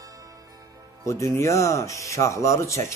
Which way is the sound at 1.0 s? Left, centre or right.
Left.